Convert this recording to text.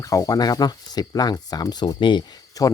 เขาก่อนนะครับเนาะ10ล่าง 3 สูตรนี่ชน